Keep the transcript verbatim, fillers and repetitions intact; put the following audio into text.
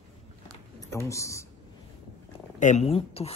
Então, é muito.